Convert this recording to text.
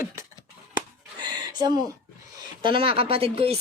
Sa mo. Ito na mga kapatid ko.